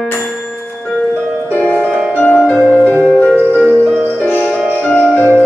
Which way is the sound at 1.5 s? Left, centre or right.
Left.